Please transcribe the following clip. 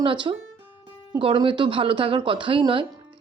আছো? গরমে তো ভালো থাকার কথাই নয়।